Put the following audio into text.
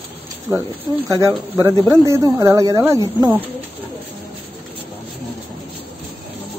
Kagak berhenti-berhenti itu, ada lagi, penuh.